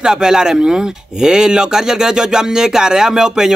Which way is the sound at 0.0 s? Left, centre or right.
Right.